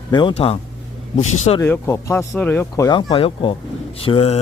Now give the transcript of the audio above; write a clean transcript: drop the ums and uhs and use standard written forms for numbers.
매운탕 무시 썰어 넣고 파 썰어 넣고 양파 넣고.